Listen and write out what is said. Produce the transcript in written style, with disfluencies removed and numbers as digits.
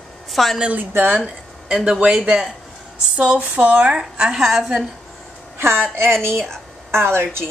Finally done in the way that so far I haven't had any allergy.